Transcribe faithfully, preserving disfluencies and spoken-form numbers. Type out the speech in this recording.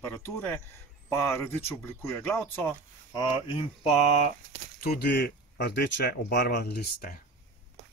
Temperature, pa radič oblikuje glavco in pa tudi rdeče obarva liste.